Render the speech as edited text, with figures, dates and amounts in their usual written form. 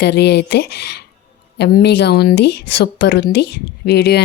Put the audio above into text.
Curry అయితే యమ్మీగా ఉంది, super ఉంది. వీడియో.